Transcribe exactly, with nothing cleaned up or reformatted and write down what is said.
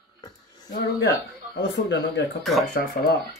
No, I don't get. How the fuck did I not get a copyright strike for that?